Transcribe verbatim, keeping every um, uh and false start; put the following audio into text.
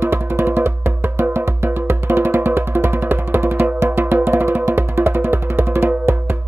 (no speech)